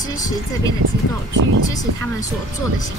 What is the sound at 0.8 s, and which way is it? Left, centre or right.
Speech, right.